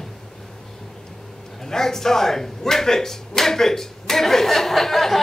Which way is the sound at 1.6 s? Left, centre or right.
Centre.